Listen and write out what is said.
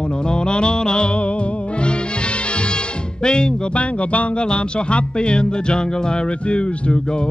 No, no, no, no, no. Bingo, bango, bongo, I'm so happy in the jungle, I refuse to go.